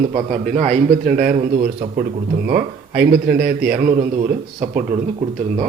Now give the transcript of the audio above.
வந்து பார்த்தோம் அப்படின்னா 52,000 வந்து ஒரு சப்போர்ட் கொடுத்துருந்தோம். 52,200 வந்து ஒரு சப்போர்ட் வந்து கொடுத்துருந்தோம்.